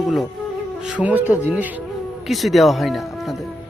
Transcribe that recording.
সমস্ত জিনিস কিছু দেওয়া হয় না আপনাদের।